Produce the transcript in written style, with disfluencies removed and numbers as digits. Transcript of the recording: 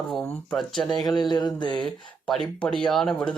பிரச்சனைகளிலிருந்து படிப்படியான விடுதலை.